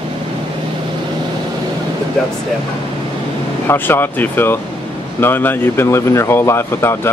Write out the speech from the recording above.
The dubstep. How shocked do you feel, knowing that you've been living your whole life without